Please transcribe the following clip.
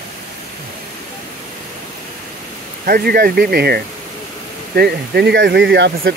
How did you guys beat me here? Didn't you guys leave the opposite